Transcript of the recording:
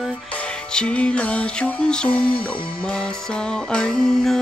Chỉ là chút rung động mà sao anh.